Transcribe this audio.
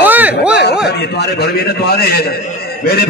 اوئے، اوئے، اوئے۔ تہاݙے بھڑوے نے، تہاݙے ہن۔ میرے